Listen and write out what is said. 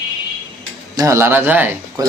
হ্যাঁ, লারা যায়।